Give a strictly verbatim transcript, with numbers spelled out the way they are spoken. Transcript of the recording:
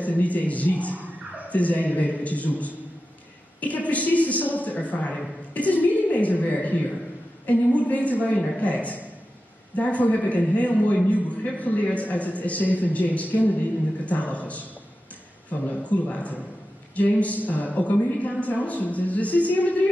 Niet eens ziet, tenzij je weet wat je zoekt. Ik heb precies dezelfde ervaring. Het is millimeterwerk hier. En je moet weten waar je naar kijkt. Daarvoor heb ik een heel mooi nieuw begrip geleerd uit het essay van James Kennedy in de catalogus van uh, Koelewater. James, uh, ook Amerikaan trouwens, we zitten hier met drie.